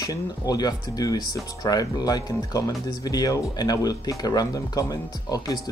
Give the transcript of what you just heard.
All you have to do is subscribe, like and comment this video, and I will pick a random comment. August.